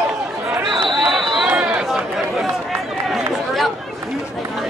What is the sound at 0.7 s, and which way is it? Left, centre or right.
Basketball bounce, right.